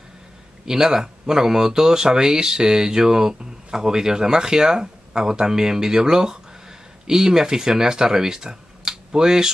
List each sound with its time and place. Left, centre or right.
0.7 s speech: centre